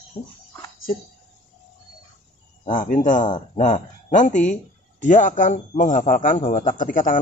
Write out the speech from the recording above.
Sit. Nah, pintar. Nah, nanti dia akan menghafalkan bahwa ketika tangan